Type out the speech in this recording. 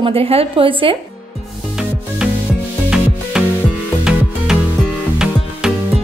তোমাদের হেল্প হয়েছে।